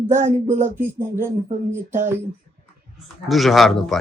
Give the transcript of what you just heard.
Далі була пісня, вже не пам'ятаю. Дуже гарно, пані.